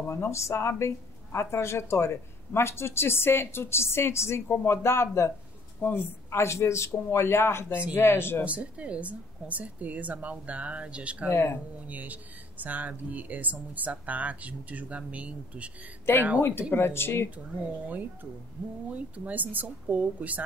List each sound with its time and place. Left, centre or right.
0.1 s speech: left
5.8 s a woman's voice: left
6.3 s speech: left
8.5 s speech: right
11.2 s speech: left
11.9 s speech: right
16.3 s speech: left
18.9 s speech: right